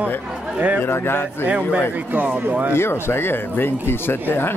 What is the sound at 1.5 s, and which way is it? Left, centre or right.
A man's voice, right.